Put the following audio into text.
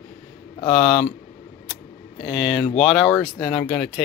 And watt hours. Then I'm going to